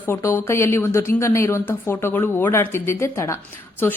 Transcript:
Photo, ಕೈಯಲ್ಲಿ ಒಂದು ring ಅನ್ನ ಇರುವಂತಹ ಫೋಟೋಗಳು ಓಡಾಡ್ತಿದ್ದಿದ್ದೆ ತಡ.